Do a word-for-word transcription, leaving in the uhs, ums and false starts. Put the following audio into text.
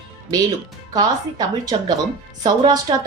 மேலும் காசி தமிழ்ச்சங்கமம், சௌராஷ்டிரா.